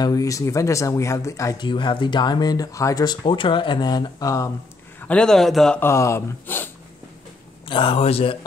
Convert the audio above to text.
We use the Ventus, and we have I do have the Diamond Hydorous Ultra, and then I know the what is it?